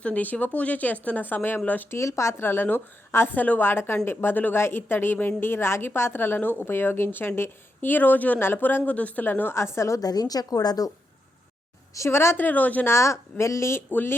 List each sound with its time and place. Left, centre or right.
0.0 s speech: left
1.9 s speech: left
2.4 s a woman's voice: left
3.3 s speech: left
3.7 s a woman's voice: left
8.9 s speech: left
9.2 s speech: left
9.6 s a woman's voice: left
11.9 s a woman's voice: left
12.4 s speech: left
12.8 s speech: left
13.9 s a woman's voice: left